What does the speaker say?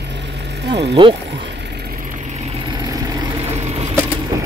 É louco.